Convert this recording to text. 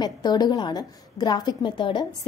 മെത്തേഡുകളാണ്: graphic method,